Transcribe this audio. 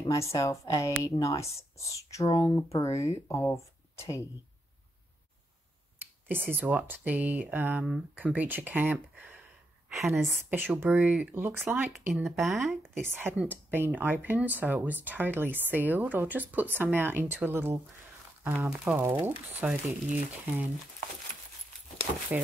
Myself a nice strong brew of tea. This is what the Kombucha Kamp Hannah's Special Brew looks like in the bag. This hadn't been opened, so it was totally sealed. I'll just put some out into a little bowl so that you can get better.